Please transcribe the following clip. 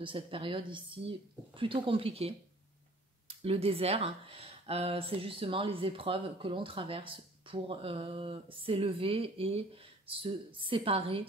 De cette période ici plutôt compliquée. Le désert, c'est justement les épreuves que l'on traverse pour s'élever et se séparer.